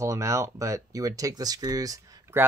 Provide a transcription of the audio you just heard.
Pull them out, but you would take the screws, grab